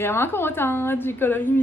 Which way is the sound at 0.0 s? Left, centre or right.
Centre.